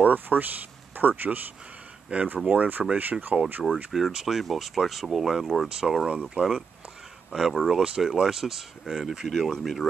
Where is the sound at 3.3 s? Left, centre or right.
Centre.